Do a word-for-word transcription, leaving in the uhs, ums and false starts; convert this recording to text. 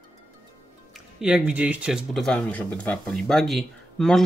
Jak widzieliście, zbudowałem już obydwa polybagi. Może